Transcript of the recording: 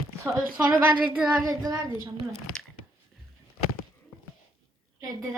Sonra ben reddiler reddiler diyeceğim, değil mi? Reddiler.